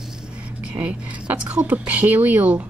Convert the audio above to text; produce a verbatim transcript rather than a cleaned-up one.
Okay, that's called the pallial.